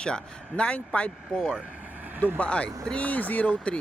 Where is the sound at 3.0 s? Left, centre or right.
Left.